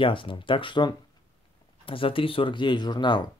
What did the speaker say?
Ясно. Так что за 3,49 журнал.